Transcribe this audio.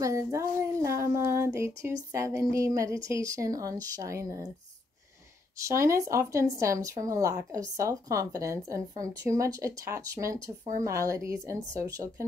By the Dalai Lama, day 270, meditation on shyness. Shyness often stems from a lack of self-confidence and from too much attachment to formalities and social